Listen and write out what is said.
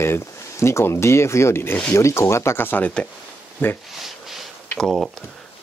ニコン DF よりね、より小型化されてね、こう。